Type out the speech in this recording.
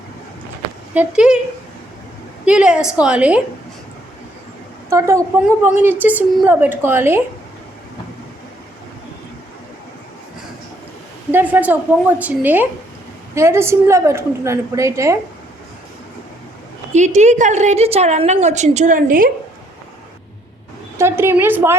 ఎత్తి టీలో వేసుకోవాలి. తర్వాత ఒక పొంగు పొంగినిచ్చి సిమ్లో పెట్టుకోవాలి. అంటే ఫ్రెండ్స్, ఒక పొంగు వచ్చింది. నేనైతే సిమ్లో పెట్టుకుంటున్నాను ఇప్పుడైతే. ఈ టీ కలర్ అయితే చాలా అందంగా వచ్చింది చూడండి. 3 మినిట్స్ బాయిల్.